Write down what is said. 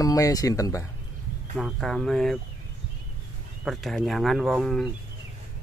Makame sinten, Mbah? Makame perdanyangan wong.